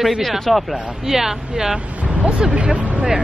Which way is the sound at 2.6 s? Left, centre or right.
Right.